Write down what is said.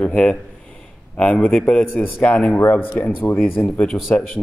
Here. And with the ability of scanning, we're able to get into all these individual sections.